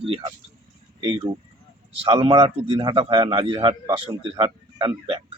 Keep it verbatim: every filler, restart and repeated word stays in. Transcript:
Hat এই route, Salmara to Dinhata via Nazirhat, Basantirhat and back.